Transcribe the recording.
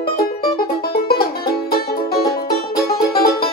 (no speech)